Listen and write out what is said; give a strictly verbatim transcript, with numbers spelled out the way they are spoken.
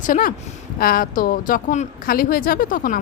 না, তো যখন খালি হয়ে যাবে তখন।